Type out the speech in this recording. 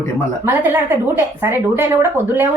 మళ్ళీ తెల్లారితే డ్యూటే. సరే డ్యూటీ అయినా కూడా పొద్దున్నే.